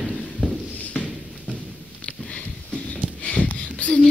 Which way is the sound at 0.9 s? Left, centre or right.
Left.